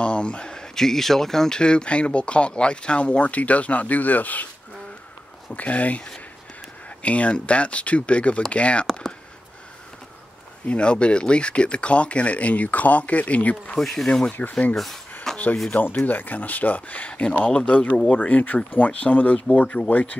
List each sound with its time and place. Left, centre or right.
0.0 s speech: left
5.5 s speech: left
10.7 s speech: left
13.7 s speech: centre
15.3 s a sound: centre
15.7 s speech: left